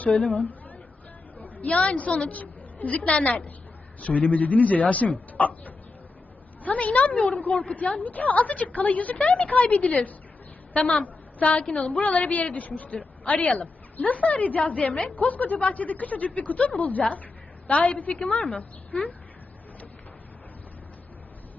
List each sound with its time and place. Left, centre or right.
0.0 s a woman's voice: left
1.6 s a woman's voice: left
2.3 s a woman's voice: left